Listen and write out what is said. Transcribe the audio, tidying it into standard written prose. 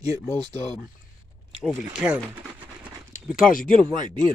Get most of them over the counter because you get them right then.